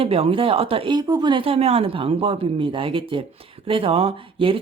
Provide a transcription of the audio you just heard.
명사의 어떤 일부분을 설명하는 방법입니다. 알겠지? 그래서 예를